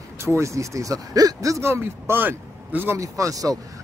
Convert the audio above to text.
towards these things. So this is gonna be fun. This is gonna be fun. So